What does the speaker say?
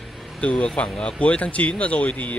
Từ khoảng cuối tháng 9 vừa rồi thì.